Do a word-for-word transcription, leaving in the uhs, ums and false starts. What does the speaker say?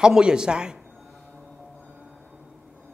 Không bao giờ sai.